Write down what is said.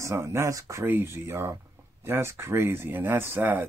Something. That's crazy, y'all. That's crazy. And that's sad.